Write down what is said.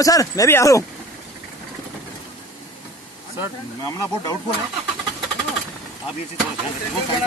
Sir मैं भी आ रहा हूँ। सर मामला बहुत डाउटफुल है, आप ये चीज थोड़ा ध्यान रखें।